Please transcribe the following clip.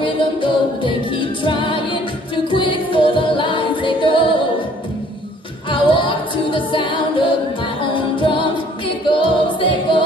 Rhythm though they keep trying, too quick for the lines they go. I walk to the sound of my own drum. It goes, they go.